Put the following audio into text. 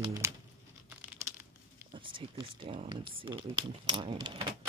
Let's take this down and see what we can find.